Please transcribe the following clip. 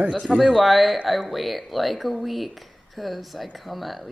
That's probably why I wait like a week, because I come at